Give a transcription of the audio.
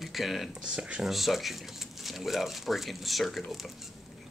You can suction you, and without breaking the circuit open.